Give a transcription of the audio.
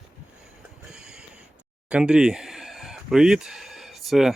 Андрій, привіт. Це